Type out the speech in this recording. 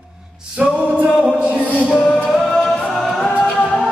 So don't you worry.